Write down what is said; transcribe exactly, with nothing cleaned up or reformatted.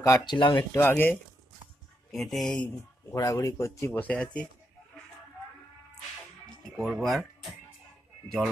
কাটছিলাম একটু আগে, কেটে এই ঘোরাঘুরি করছি, বসে আছি, কি করবো আর, জল।